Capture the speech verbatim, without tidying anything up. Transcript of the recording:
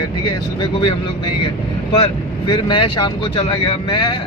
ठीक है, सुबह को भी हम लोग नहीं गए, पर फिर मैं शाम को चला गया। मैं।